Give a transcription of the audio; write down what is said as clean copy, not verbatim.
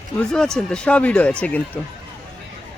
বুঝতে পারছেন তো, সবই রয়েছে কিন্তু।